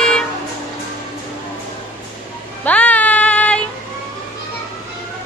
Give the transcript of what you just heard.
Bye!